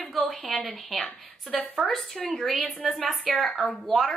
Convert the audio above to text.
Go hand in hand. So the first two ingredients in this mascara are water.